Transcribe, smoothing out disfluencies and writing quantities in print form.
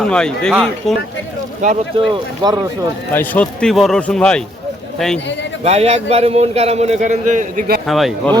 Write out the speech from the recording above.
ভাই দেখি কোন সর্বোচ্চ বড় রসুন। ভাই সত্যি বড় রসুন ভাই, thank you. ভাই একবারে মন কারা মনে করেন যে হ্যাঁ ভাই বলেন।